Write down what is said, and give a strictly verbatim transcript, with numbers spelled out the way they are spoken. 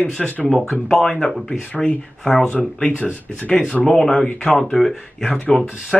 System will combine, that would be three thousand litres. It's against the law now, you can't do it. You have to go on to